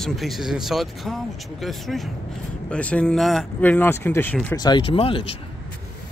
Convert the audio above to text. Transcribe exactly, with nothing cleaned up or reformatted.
Some pieces inside the car which we'll go through, but it's in uh, really nice condition for its age and mileage.